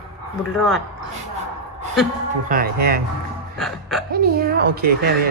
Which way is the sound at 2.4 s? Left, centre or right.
Right.